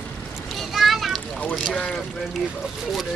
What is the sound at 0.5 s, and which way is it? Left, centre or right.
Children playing, centre.